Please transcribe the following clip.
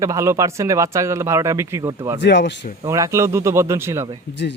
একটা ভালো পার্সেন্টে বাচ্চা তাহলে ভালো টাকা বিক্রি করতে পারবে। জি অবশ্যই। এবং রাখলেও দ্রুত বর্ধনশীল হবে। জি।